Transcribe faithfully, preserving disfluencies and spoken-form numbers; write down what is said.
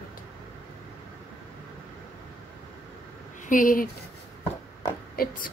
Wait. It's